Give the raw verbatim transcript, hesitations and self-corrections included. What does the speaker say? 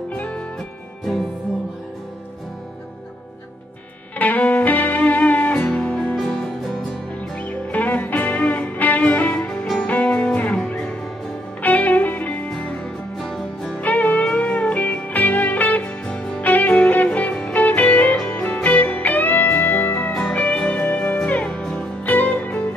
Ty vole.